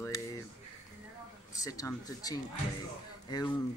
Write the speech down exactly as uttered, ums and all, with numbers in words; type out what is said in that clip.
Settantacinque è un.